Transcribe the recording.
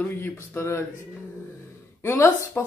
Другие постарались. И у нас, по